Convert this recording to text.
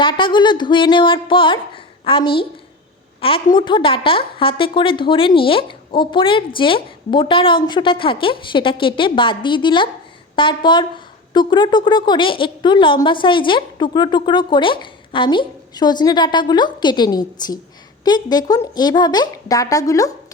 ডাঁটাগুলো ধুয়ে নেওয়ার পর আমি এক মুঠো ডাঁটা হাতে করে ধরে নিয়ে ওপরের যে বোটার অংশটা থাকে সেটা কেটে বাদ দিয়ে দিলাম। তারপর টুকরো টুকরো করে একটু লম্বা সাইজের টুকরো টুকরো করে আমি সজনে ডাঁটাগুলো কেটে নিচ্ছি। ঠিক দেখুন, এভাবে ডাঁটাগুলো।